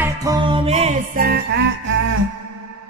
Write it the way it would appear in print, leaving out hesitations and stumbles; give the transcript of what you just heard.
Começar.